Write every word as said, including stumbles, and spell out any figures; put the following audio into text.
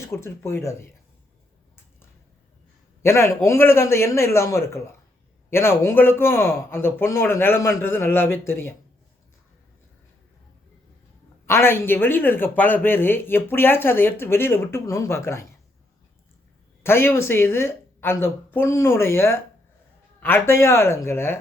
கொடுத்துட்டு போயிடாதீங்க. ஏன்னா உங்களுக்கு அந்த எண்ணம் இல்லாமல் இருக்கலாம். ஏன்னா உங்களுக்கும் அந்த பொண்ணோட நிலைமைன்றது நல்லாவே தெரியும். ஆனால் இங்கே வெளியில் இருக்க பல பேர் எப்படியாச்சும் அதை எடுத்து வெளியில் விட்டுக்கணும்னு பார்க்குறாங்க. தயவு செய்து அந்த பொண்ணுடைய அடையாளங்களை.